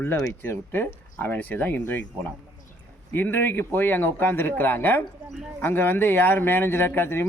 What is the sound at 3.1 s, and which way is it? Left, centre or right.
Speech, left.